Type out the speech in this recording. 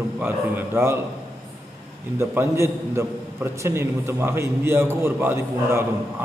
பார்த்தீர்கள் என்றால் இந்த பிரச்சனை நிமித்தமாக இந்தியாவுக்கும் ஒரு பாதிப்பு உண்டாகும்.